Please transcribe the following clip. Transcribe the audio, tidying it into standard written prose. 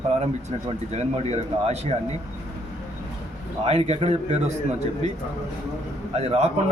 ప్రారంభించినటువంటి జగన్మోహన్ గారి యొక్క ఆశయాన్ని ఆయనకి ఎక్కడ పేరు వస్తుందని చెప్పి అది రాకుండా.